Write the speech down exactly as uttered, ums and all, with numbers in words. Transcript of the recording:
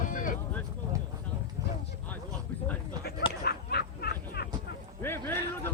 왜, 왜 이러죠?